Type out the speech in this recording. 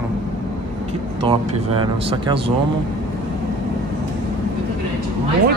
Que top, velho. Isso aqui é a Zomo. Muito grande. Muito.